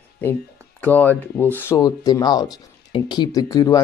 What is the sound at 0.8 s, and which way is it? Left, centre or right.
Speech, centre.